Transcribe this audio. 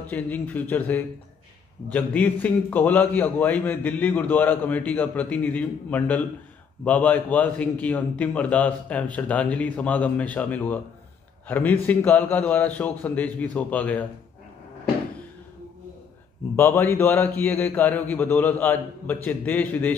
Changing future से जगदीश सिंह कोहला की अगुवाई में दिल्ली गुरुद्वारा कमेटी का प्रतिनिधि मंडल बाबा इकबाल सिंह की अंतिम अरदास एवं श्रद्धांजलि समागम में शामिल हुआ। हरमीत सिंह कालका द्वारा शोक संदेश भी सौंपा गया। बाबा जी द्वारा किए गए कार्यों की बदौलत आज बच्चे देश विदेश।